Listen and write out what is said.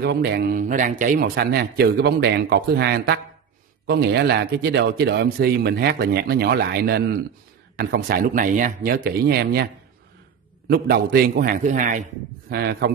Cái bóng đèn nó đang cháy màu xanh ha, trừ cái bóng đèn cột thứ hai anh tắt, có nghĩa là cái chế độ MC mình hát là nhạc nó nhỏ lại nên anh không xài nút này nha, nhớ kỹ nha em nha. Nút đầu tiên của hàng thứ hai không.